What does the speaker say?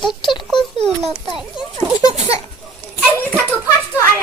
To tylko Jula, tak. Emilka, to patrz to, ale.